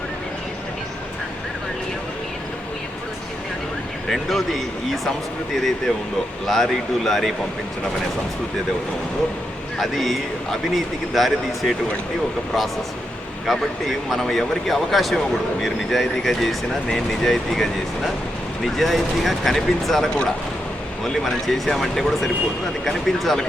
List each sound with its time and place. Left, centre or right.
4.1 s speech: centre
9.7 s speech: centre
13.5 s speech: centre